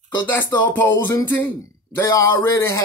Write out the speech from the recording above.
Because that's the opposing team. They already have.